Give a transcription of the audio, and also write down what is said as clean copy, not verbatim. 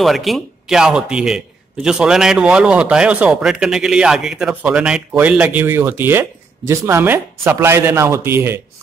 Working क्या होती है। तो जो सोलेनाइड वॉल्व होता है उसे ऑपरेट करने के लिए आगे की तरफ सोलेनाइड कॉइल लगी हुई होती है जिसमें हमें सप्लाई देना होती है।